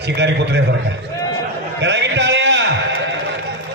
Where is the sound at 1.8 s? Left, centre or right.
Right.